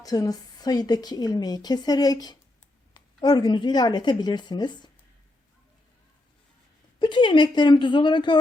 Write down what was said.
Yaptığınız sayıdaki ilmeği keserek örgünüzü ilerletebilirsiniz. Bütün ilmeklerimi düz olarak